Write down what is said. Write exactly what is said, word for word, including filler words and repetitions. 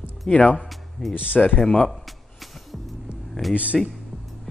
You know, you set him up and you see.